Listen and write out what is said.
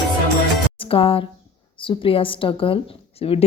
नमस्कार, सुप्रिया स्ट्रगल.